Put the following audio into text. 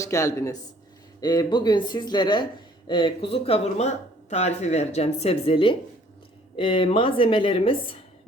Geldiniz. Bugün sizlere kuzu kavurma tarifi vereceğim, sebzeli. Malzemelerimiz.